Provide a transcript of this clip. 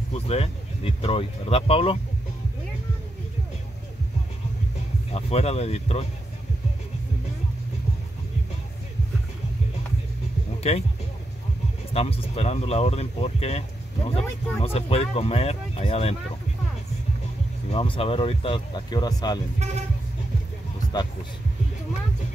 Tacos de Detroit, ¿verdad, Pablo? Afuera de Detroit. Ok. Estamos esperando la orden porque no se puede comer allá adentro. Y vamos a ver ahorita a qué hora salen los tacos.